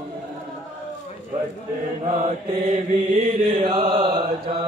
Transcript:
वतना ते वीर आजा।